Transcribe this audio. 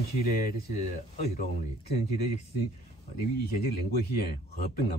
区呢，就是20多公里，城区的就是你以前是临桂县合并了。